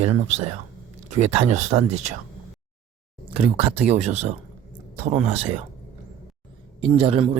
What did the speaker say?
없어요. 교회 다녀서도 안 되죠. 그리고 카톡에 오셔서 토론하세요. 인자를 모르.